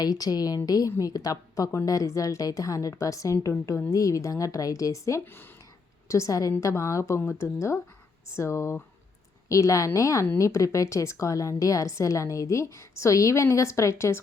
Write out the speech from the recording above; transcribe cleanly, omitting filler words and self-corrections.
Try చేయండి, మీకు తప్పకుండా రిజల్ట్ అయితే 100% ఉంటుంది. ఈ విధంగా ట్రై చేస్తే చూసారు ఎంత బాగా పొంగుతుందో. సో ఇలానే అన్నీ ప్రిపేర్ చేసుకోవాలండి అరిసెలు అనేది. సో ఈవెన్గా స్ప్రెడ్.